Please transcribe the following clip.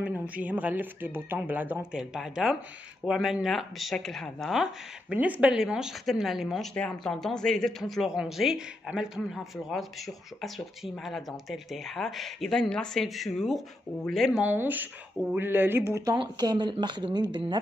منهم فيهم غلفت les boutons ب la dentelle بعدا وعملنا بالشكل هذا. بالنسبة les manches، خدمنا les manches دايرهم tendance، زي درتهم في l'orangé، عملتهم لهم في ال rose باش يخرجوا assortis مع la dentelle تاعها. إذا la ceinture و les manches و les boutons كامل مخدومين بالنفس.